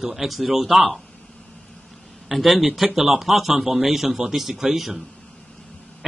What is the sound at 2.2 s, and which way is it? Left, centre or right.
Speech, centre.